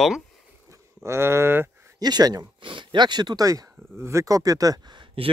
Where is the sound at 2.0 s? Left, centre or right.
Right.